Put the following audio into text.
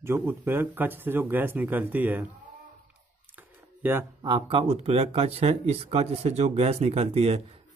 जो उत्प्रेरक कक्ष से जो गैस निकलती है, यह आपका उत्प्रेरक कक्ष है, इस कक्ष से जो गैस निकलती है।